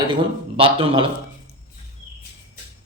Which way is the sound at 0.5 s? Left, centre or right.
Right.